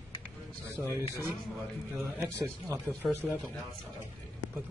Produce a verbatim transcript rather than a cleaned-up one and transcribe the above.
So you see the exit of the first level. But